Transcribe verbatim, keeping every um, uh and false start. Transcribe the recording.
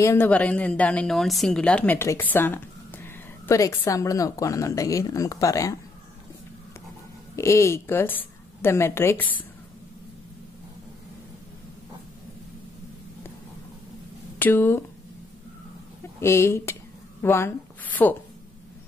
എന്ന് പറയുന്നത് എന്താണ്? Non singular matrix ആണ്. ഇപ്പോൾ ഒരു എക്സാമ്പിൾ നോക്കുകയാണെന്നുണ്ടെങ്കിൽ നമുക്ക് പറയാം, A equals the matrix two eight one four.